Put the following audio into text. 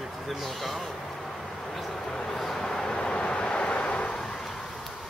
Utiliser mon corps.